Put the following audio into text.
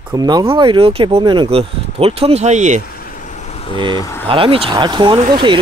금낭화가 이렇게 보면은 그 돌틈 사이에 바람이 잘 통하는 곳에.